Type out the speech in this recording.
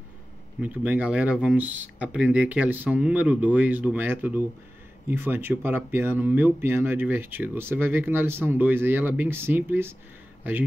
Muito bem, galera, vamos aprender aqui a lição número 2 do método infantil para piano, Meu Piano é Divertido. Você vai ver que na lição 2 aí ela é bem simples. A gente